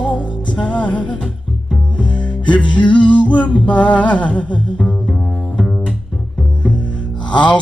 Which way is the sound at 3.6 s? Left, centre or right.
Left.